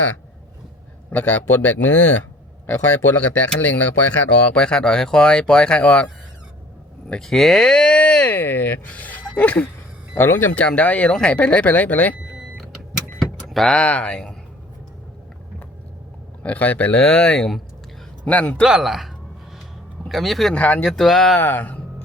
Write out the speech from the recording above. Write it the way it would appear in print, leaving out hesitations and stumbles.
แล้วก็ปลดเบรกมือ ค่อยๆปลดแล้วก็แตะคันเร่งแล้วก็ปล่อยคลัตช์ออกปล่อยคลัตช์ออกค่อยๆปล่อยคลัตช์ออก โอเค เอาลงจำๆได้เอลงไห้ไปเลยไปเลยไปเลย ไป ค่อยๆไปเลย นั่นตัวล่ะ ก็มีพื้นฐานอยู่ตัว